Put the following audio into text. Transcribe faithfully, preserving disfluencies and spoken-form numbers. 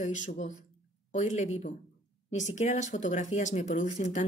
Oír su voz, oírle vivo. Ni siquiera las fotografías me producen tanto.